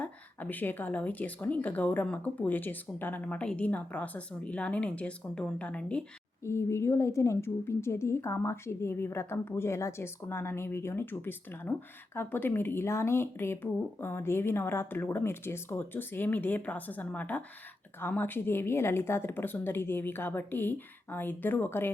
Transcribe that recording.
అభిషేకాలు అవి చేసుకొని ఇంకా గౌరమ్మకు పూజ చేసుకుంటానన్నమాట. ఇది నా ప్రాసెస్, ఇలానే నేను చేసుకుంటూ ఉంటానండి. ఈ వీడియోలో అయితే నేను చూపించేది కామాక్షి దేవి వ్రతం పూజ ఎలా చేసుకున్నాననే వీడియోని చూపిస్తున్నాను. కాకపోతే మీరు ఇలానే రేపు దేవి నవరాత్రులు కూడా మీరు చేసుకోవచ్చు. సేమ్ ఇదే ప్రాసెస్ అనమాట. కామాక్షి దేవి లలితా త్రిపుర సుందరి దేవి కాబట్టి ఇద్దరు ఒకరే.